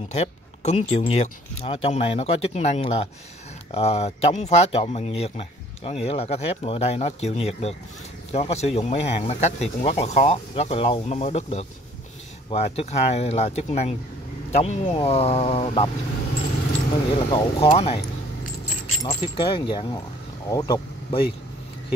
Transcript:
Thép cứng chịu nhiệt. Đó, trong này nó có chức năng là chống phá trộn bằng nhiệt này, có nghĩa là cái thép ở đây nó chịu nhiệt được, nó có sử dụng máy hàn nó cắt thì cũng rất là khó, rất là lâu nó mới đứt được. Và thứ hai là chức năng chống đập, có nghĩa là cái ổ khóa này nó thiết kế dạng ổ trục bi.